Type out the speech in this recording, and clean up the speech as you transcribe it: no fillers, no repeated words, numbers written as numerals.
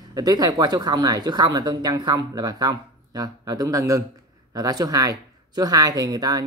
Rồi tiếp theo qua số 0 này, số 0 là tôi nhân 0 là bằng 0. Rồi chúng ta ngưng. Rồi ta số 2. Số 2 thì người ta.